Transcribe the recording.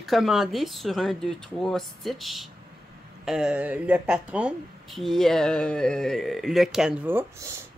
Commandé sur 1, 2, 3 Stitch le patron, puis le canevas.